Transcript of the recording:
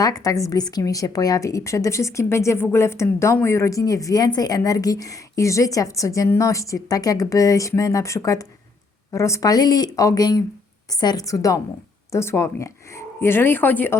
Tak z bliskimi się pojawi i przede wszystkim będzie w ogóle w tym domu i rodzinie więcej energii i życia w codzienności, tak jakbyśmy na przykład rozpalili ogień w sercu domu, dosłownie. Jeżeli chodzi o